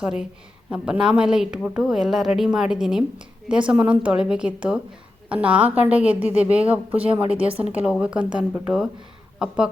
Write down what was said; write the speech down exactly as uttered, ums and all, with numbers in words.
ಸಾರಿ, ನಾಮ ಎಲ್ಲ ಇಟ್ಬಿಟ್ಟು ಎಲ್ಲ ರೆಡಿ ಮಾಡಿದ್ದೀನಿ. ದೇವಸ್ಥಾನ ಒಂದು ತೊಳಿಬೇಕಿತ್ತು. ನಾಲ್ಕು ಗಂಟೆಗೆ ಎದ್ದಿದ್ದೆ, ಬೇಗ ಪೂಜೆ ಮಾಡಿ ದೇವಸ್ಥಾನಕ್ಕೆಲ್ಲ ಹೋಗ್ಬೇಕಂತ ಅಂದ್ಬಿಟ್ಟು. ಅಪ್ಪ.